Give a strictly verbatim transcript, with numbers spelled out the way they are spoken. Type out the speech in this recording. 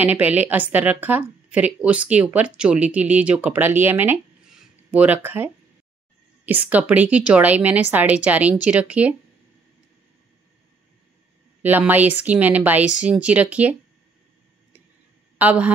मैंने पहले अस्तर रखा, फिर उसके ऊपर चोली के लिए जो कपड़ा लिया मैंने वो रखा है। इस कपड़े की चौड़ाई मैंने साढ़े चार इंची रखी है, लंबाई इसकी मैंने बाईस इंची रखी है। अब हम।